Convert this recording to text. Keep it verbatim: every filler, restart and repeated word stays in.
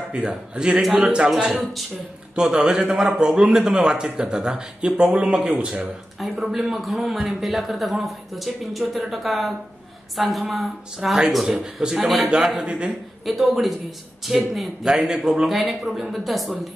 પીધા, હજી રેગ્યુલર ચાલુ છે? ચાલુ જ છે. તો તો હવે જે તમારા પ્રોબ્લેમને તમે વાતચીત કરતા હતા, એ પ્રોબ્લેમમાં કેવું છે હવે? આ પ્રોબ્લેમમાં ઘણો મને પહેલા કરતા ઘણો ફાયદો છે. પંચોતેર ટકા સાંધામાં રાહત ફાયદો છે. પછી તમારી ગાંઠ હતી તે? એ તો ઓગળી જ ગઈ છે, છે જ નહીં. Gynaec problem? Gynaec problem બધા સોલ્વ થઈ.